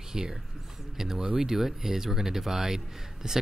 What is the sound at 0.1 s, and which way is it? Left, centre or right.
Speech, centre.